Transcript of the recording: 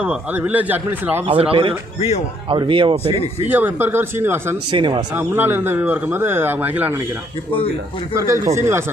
அது village administrative officer. அவர் பேர்? அவர் VAO பேர்? விஏஓ இப்போ இருக்கிறவர் சீனிவாசன். சீனிவாசன். முன்னால் இருந்த விஓ இருக்கும்போது அவங்க அகிலான்னு நினைக்கிறேன். இப்போ இருக்கிற சீனிவாசன்.